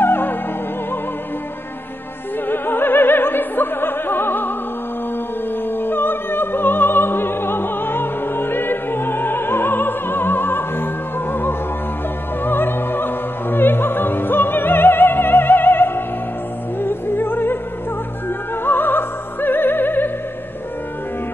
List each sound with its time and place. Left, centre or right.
0.0 s music: left
2.4 s opera: left
5.7 s opera: left
16.8 s music: left
18.6 s music: left